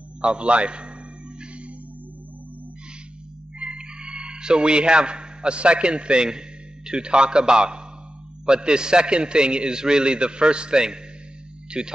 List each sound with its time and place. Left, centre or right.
0.2 s a man's voice: right
3.5 s a sound: right
6.9 s a man's voice: right